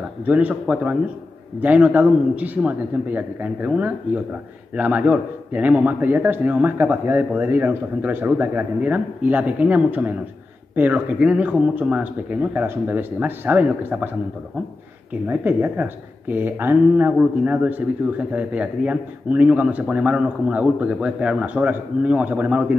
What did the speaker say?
Yo en esos 4 años ya he notado muchísima atención pediátrica entre una y otra. La mayor, tenemos más pediatras, tenemos más capacidad de poder ir a nuestro centro de salud a que la atendieran, y la pequeña mucho menos. Pero los que tienen hijos mucho más pequeños, que ahora son bebés y demás, saben lo que está pasando en Torrejón, que no hay pediatras, que han aglutinado el servicio de urgencia de pediatría. Un niño cuando se pone malo no es como un adulto que puede esperar unas horas. Un niño cuando se pone malo tiene